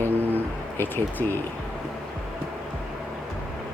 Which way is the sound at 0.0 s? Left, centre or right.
Right.